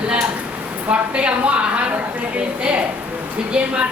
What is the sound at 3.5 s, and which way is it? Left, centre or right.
Speech, right.